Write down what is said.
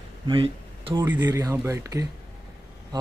मैं थोड़ी देर यहाँ बैठ के।